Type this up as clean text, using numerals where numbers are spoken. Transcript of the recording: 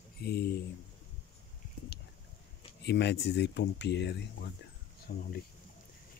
I mezzi dei pompieri, guarda, sono lì.